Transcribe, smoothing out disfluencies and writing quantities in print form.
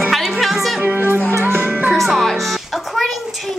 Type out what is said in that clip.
How do you pronounce it? Corsage. According to